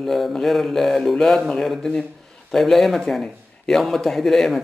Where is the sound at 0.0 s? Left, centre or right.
Centre.